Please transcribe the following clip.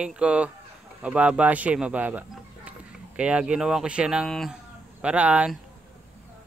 Ko, mababa siya, mababa. Kaya ginawa ko siya ng paraan.